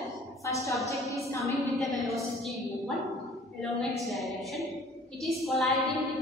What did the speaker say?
First object is coming with the velocity u1 along x direction. It is colliding with